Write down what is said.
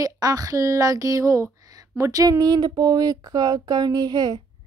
आँख लगी हो। मुझे नींद पूरी करनी है।